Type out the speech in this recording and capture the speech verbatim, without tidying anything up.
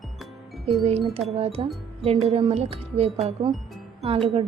ఇవి వేగిన తర్వాత రెండు రెమ్మల కరివేపాకు, ఆలుగడ్డ.